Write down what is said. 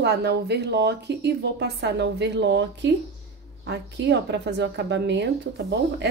Lá na overlock e vou passar na overlock aqui, ó, pra fazer o acabamento, tá bom?